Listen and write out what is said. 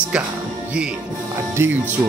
Sky. Yeah, I dare you to.